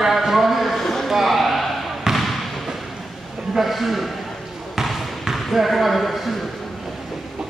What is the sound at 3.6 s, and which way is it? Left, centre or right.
Speech, centre.